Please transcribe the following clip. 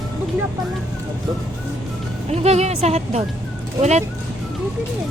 Hotdog na pala. Hotdog? Ano gagawin mo sa hotdog? Wala. Bibili.